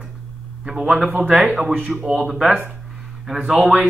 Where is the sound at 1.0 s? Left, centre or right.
Right.